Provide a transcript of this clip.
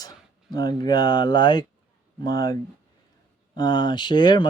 Mag-like, mag share.